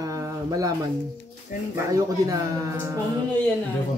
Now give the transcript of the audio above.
Malaman. Ayoko din na Pamuno yan ah.